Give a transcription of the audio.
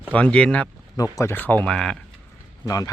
ตอนเย็นนะครับ นกก็จะเข้ามานอน